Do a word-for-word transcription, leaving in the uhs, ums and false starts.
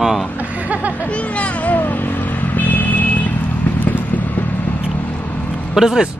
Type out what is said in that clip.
Oh. Pedas, Riz?